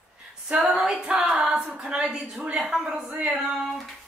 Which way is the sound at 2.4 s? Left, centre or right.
Right.